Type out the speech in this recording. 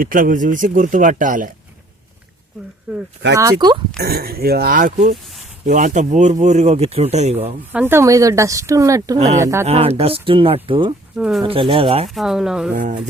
ఇట్లా చూసి గుర్తుపట్టాలి. ఆకు? ఇగో ఆకు ఇగో అంత బూరు బూరుగా గిట్లుంటది ఇగో. అంత ఏదో డస్ట్ ఉన్నట్టు. డస్ట్ ఉన్నట్టు అట్లా లేదా? అవునవును.